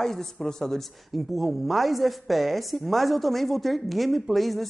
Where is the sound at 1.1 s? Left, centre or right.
Centre.